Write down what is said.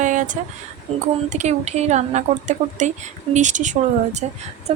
হয়ে গেছে। ঘুম থেকে উঠেই রান্না করতে করতেই বৃষ্টি শুরু হয়েছে। তো।